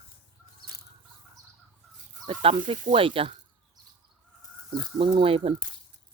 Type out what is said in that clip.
ไปตำใส่กล้วยจ้ะ เบิ่งหน่วยเพิ่น